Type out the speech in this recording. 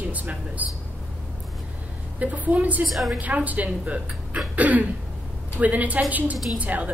Audience members. The performances are recounted in the book with an attention to detail that